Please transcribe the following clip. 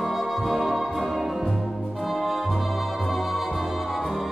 (no speech)